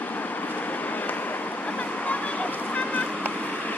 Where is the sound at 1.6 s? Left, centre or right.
Left.